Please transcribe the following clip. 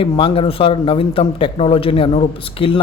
માંગ અનુસાર નવીનતમ ટેકનોલોજીને અનુરૂપ સ્કિલના.